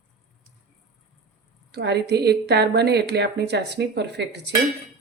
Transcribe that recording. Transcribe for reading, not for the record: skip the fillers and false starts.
તો આ રીતે એક તાર બને એટલે આપણી ચાસણી પરફેક્ટ છે.